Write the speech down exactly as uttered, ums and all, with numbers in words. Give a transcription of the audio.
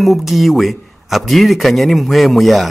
Bwiwe abwiririkanya n'impwemu yacu.